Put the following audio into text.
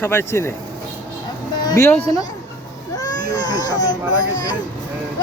সবাই চিনে। বিয়ে হয়েছে না? বিয়ে হয়েছে, স্বামী মারা গেছে।